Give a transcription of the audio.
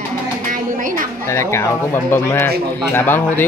Hai mươi mấy năm. Đây là cạo của Bùm Bùm ha, là bán hủ tiếu.